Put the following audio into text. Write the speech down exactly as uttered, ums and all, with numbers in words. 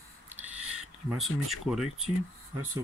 Deci mai sunt mici corecții. Hai să